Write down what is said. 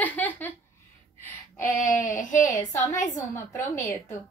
Rê, só mais uma, prometo.